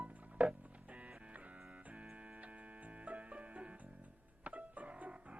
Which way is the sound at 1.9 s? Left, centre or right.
Right.